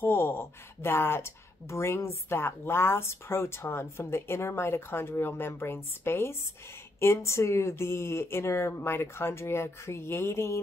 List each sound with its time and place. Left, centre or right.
0.0 s speech: left